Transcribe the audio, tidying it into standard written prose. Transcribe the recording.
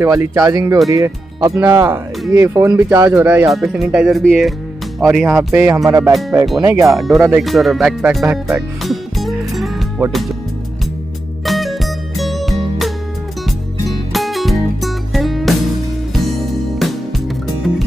वाली चार्जिंग भी हो रही है, अपना ये फ़ोन भी चार्ज हो रहा है, यहाँ पे सैनिटाइज़र भी है, और यहाँ पे हमारा बैकपैक, वो नहीं क्या Dora the Explorer backpack backpack what.